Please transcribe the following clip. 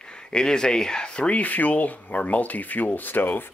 It is a three-fuel or multi-fuel stove.